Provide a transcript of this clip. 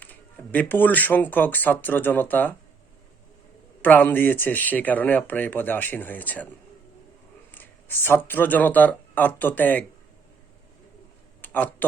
বিপুল সংখ্যক ছাত্র জনতা প্রাণ দিয়েছে, সে কারণে আপনারা এই পদে আসীন হয়েছেন। ছাত্র জনতার আত্মত্যাগ, আত্ম